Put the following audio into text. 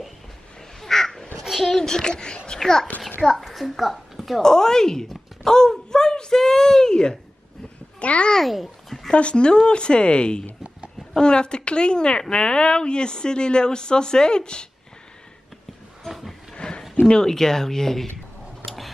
Oi! Oh, Rosie! Don't. That's naughty. I'm going to have to clean that now, you silly little sausage. You naughty girl, you.